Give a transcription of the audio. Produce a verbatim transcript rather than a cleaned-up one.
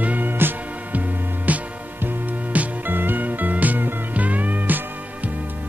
(no speech)